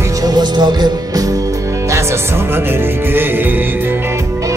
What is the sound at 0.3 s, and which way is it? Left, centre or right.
Music, right.